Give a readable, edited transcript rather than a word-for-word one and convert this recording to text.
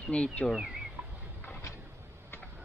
Nature.